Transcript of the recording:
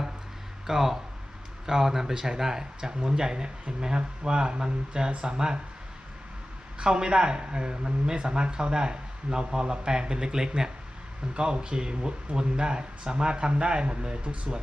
ก็นำไปใช้ได้จากม้วนใหญ่เนี่ยเห็นไหมครับว่ามันจะสามารถ เข้าไม่ได้เออมันไม่สามารถเข้าได้ เราพอเราแปลงเป็นเล็ก ๆ เนี่ย มันก็โอเควนได้ สามารถทำได้หมดเลยทุกส่วน